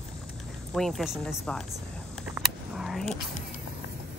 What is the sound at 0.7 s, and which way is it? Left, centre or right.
Speech, centre.